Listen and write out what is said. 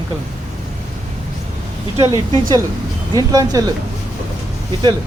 Uncle ఇటు వెళ్ళు, ఇటు నుంచి వెళ్ళు, దీంట్లో నుంచి వెళ్ళు, ఇటు వెళ్ళు.